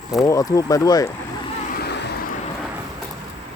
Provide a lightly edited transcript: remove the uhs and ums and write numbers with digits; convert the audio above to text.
โอ้เอาธูปมาด้วย